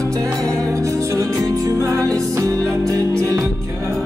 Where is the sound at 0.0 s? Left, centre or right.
Right.